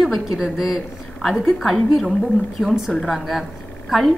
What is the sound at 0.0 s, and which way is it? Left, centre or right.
A woman's voice, centre.